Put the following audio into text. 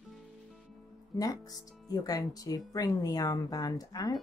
Next, you're going to bring the armband out.